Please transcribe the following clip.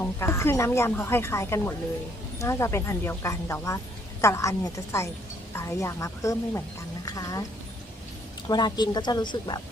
ตรงกลางคือน้ำยำเขาคล้ายๆกันหมดเลย น่าจะเป็นอันเดียวกัน แต่ว่าแต่ละอันเนี่ยจะใส่แต่ละอย่างมาเพิ่มไม่เหมือนกันนะคะ เวลากินก็จะรู้สึกแบบ